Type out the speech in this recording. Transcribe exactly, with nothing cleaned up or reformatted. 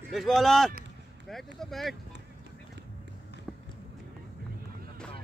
Next bowler. Bat तो bat.